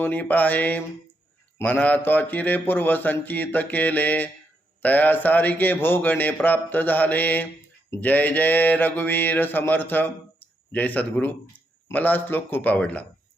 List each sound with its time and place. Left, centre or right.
0.0 s a man's voice: left
12.8 s speech: left